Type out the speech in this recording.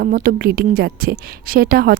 মতো ব্লিডিং যাচ্ছে, সেটা।